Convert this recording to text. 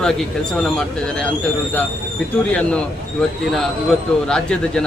ಕೆಲಸವನ್ನು ಮಾಡ್ತಾ ಇದ್ದಾರೆ. ಅಂಥವ್ರ ವಿರುದ್ಧ ಪಿತೂರಿಯನ್ನು ಇವತ್ತು ರಾಜ್ಯದ ಜನ.